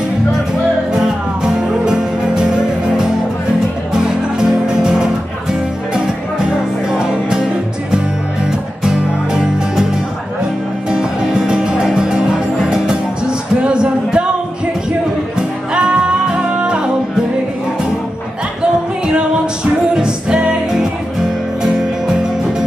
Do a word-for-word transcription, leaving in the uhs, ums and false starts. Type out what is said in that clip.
Just 'cause I don't kick you out, babe, that don't mean I want you to stay.